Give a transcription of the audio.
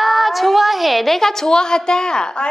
좋아해. 내가 좋아하다.